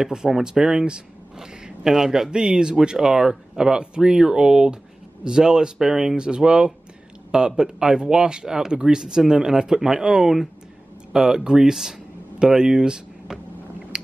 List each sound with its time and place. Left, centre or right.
0.0 s speech: centre
13.9 s finger snapping: centre